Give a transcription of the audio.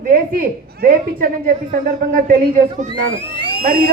వేపించండి చెప్పి సందర్భంగా తెలియజేసుకుంటున్నాను. మరి.